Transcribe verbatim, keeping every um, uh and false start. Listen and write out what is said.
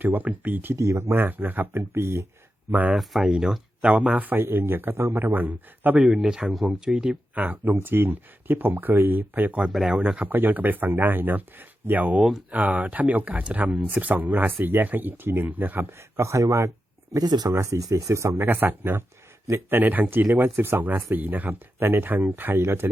ถือว่าเป็นปีที่ดีมากๆนะครับ เป็นปีม้าไฟเนาะแต่ว่าม้าไฟเองเนี่ยก็ต้องระวังต้องไปดูในทางฮวงจุ้ยที่อ่าดวงจีนที่ผมเคยพยากรณ์ไปแล้วนะครับ ก็ย้อนกลับไปฟังได้นะ เดี๋ยวถ้ามีโอกาสจะทำสิบสอง ราศีแยกให้อีกทีหนึ่งนะครับ ก็ค่อยว่าไม่ใช่ สิบสอง ราศีสิ สิบสอง นักษัตริย์นะ แต่ในทางจีนเรียกว่า สิบสอง ราศีนะครับ แต่ในทางไทยเราจะ